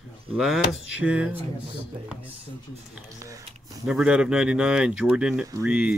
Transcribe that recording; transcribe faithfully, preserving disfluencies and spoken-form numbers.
Last chance. Numbered out of ninety-nine, Jordan Reed.